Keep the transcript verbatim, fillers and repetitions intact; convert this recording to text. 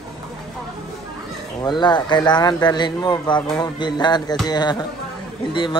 Wala, kailangan dalhin mo bago mo bilhan kasi uh, hindi.